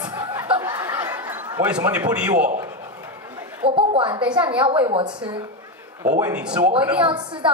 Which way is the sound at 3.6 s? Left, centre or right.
Centre.